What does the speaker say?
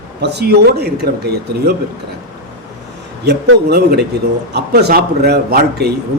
பசியோடு இருக்கிறவங்க எத்தனையோ பேர் இருக்கிறாங்க. எப்போ உணவு கிடைக்குதோ அப்போ சாப்பிட்ற வாழ்க்கை ரொம்ப.